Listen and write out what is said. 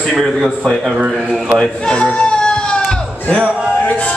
See Mirror the Ghost play ever in life, ever. Yeah, it's.